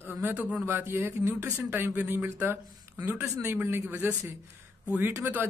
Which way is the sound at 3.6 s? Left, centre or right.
Right.